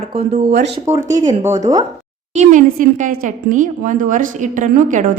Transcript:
ಮಾಡ್ಕೊಂಡು ವರ್ಷ ಪೂರ್ತಿ ತಿನ್ಬೋದು. ಈ ಮೆಣಸಿನಕಾಯಿ ಚಟ್ನಿ ಒಂದು ವರ್ಷ ಇಟ್ರನ್ನು ಕೆಡೋದಿಲ್ಲ.